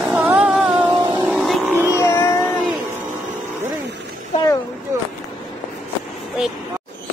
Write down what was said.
Cold here. Dali, tayo, video. Wait.